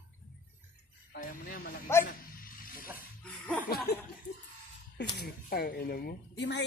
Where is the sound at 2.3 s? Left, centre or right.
Left.